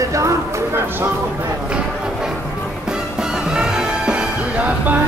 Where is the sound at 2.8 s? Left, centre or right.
Centre.